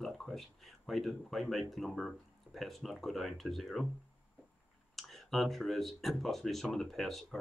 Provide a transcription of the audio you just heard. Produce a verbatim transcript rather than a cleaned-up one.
That question. Why do, why might the number of pests not go down to zero? Answer is possibly some of the pests are.